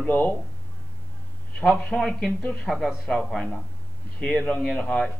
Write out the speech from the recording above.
হলেও সবসময় কিন্তু সাদা স্রাব হয় না, ঘিয়ে রঙের হয়।